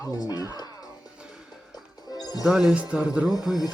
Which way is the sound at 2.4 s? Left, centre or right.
Centre.